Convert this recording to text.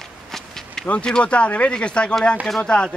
Non ti ruotare, vedi che stai con le anche ruotate.